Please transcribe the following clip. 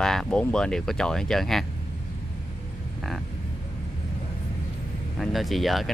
Ba bốn bên đều có chòi hết trơn ha. Đó. Nó chỉ dở cái.